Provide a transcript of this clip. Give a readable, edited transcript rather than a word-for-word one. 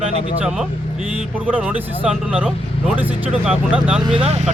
Planning ఇచ్చాము. ఇప్పుడు కూడా నోటీస్ ఇస్తా అంటున్నారు. నోటీస్ ఇచ్చడం కాకుండా దాని మీద.